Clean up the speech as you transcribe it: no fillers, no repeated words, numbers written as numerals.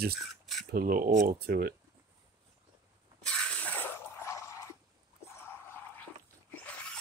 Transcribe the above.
Just put a little oil to it.